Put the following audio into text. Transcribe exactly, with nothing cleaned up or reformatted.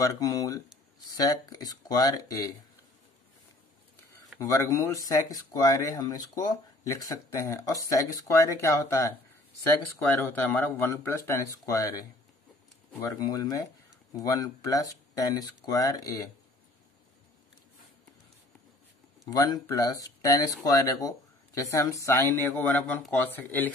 वर्गमूल sec square ए, वर्गमूल sec square ए हम इसको लिख सकते हैं। और सेक स्क्वायर ए क्या होता है? सेक स्क्वायर होता है हमारा one plus tan square A, वर्गमूल में one plus tan square A, one plus tan square A को जैसे हम साइन ए को one upon cos A लिख।